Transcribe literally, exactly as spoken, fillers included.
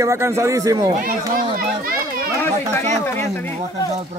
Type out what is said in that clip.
Va cansadísimo. Va cansado, va, va cansado el prójimo, va cansado el prójimo.